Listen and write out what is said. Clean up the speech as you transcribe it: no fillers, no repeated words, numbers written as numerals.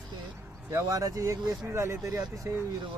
या वाहनाची एक वेसणी झाली तरी अतिशय.